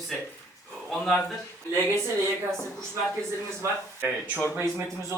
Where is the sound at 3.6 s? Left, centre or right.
Right.